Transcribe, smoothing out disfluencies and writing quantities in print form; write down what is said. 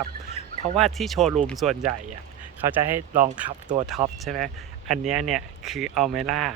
เพราะว่าที่โชว์รูมส่วนใหญ่อะเขาจะให้ลองขับตัวท็อปใช่ไหม อันเนี้ยเนี่ยคือ Almera